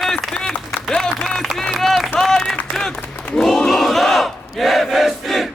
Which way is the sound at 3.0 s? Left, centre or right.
Centre.